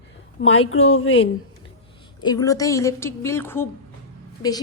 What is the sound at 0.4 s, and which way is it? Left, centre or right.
Speech, left.